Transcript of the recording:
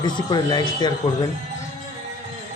বেশি করে like share করবেন।